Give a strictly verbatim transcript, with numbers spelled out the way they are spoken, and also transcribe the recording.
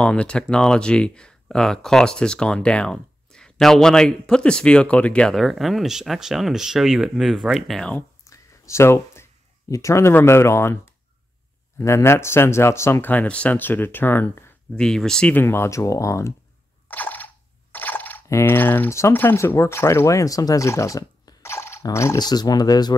The technology uh, cost has gone down. Now, when I put this vehicle together, and I'm gonna sh- actually I'm gonna show you it move right now. So you turn the remote on, and then that sends out some kind of sensor to turn the receiving module on. And sometimes it works right away, and sometimes it doesn't. All right, this is one of those where